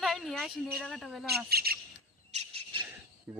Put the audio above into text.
আমি নিয়ে আসিনি, এই জায়গাটা বেলা মাছ।